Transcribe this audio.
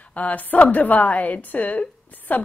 Subdivide, to